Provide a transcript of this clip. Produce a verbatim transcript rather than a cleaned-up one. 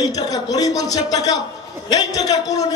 এই টাকা গরিব মানুষের টাকা, এই টাকা কোনো।